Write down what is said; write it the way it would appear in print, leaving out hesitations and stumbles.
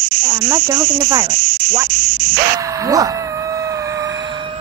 Mike, you're holding the virus. What? Whoa.